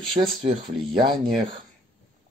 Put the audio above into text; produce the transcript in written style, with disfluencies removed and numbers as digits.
Путешествиях, влияниях.